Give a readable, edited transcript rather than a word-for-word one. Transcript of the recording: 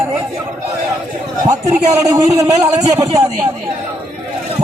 பத்திரிகையாளருடைய உயிர்கள் மேல் அலட்சியப்படுத்தாதே.